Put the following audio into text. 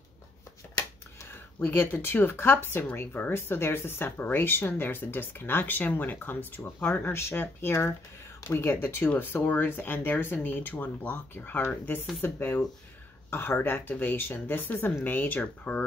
We get the Two of Cups in reverse. So there's a separation. There's a disconnection when it comes to a partnership here. We get the Two of Swords, and there's a need to unblock your heart. This is about a heart activation. This is a major purge.